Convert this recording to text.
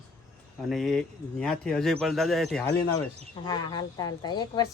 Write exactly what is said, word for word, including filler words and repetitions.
અને એ ત્યાંથી અજયપાલ દાદા એથી હાલીને આવે છે. હા, હાલતા હાલતા એક વર્ષ.